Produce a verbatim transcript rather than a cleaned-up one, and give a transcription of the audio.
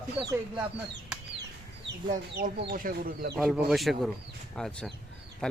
ঠিক আছে, এগুলা আপনার এগুলা অল্প বয়সের গরু, এগুলা বেশি বয়স অল্প বয়সের না। গরু। আচ্ছা। তাহলে।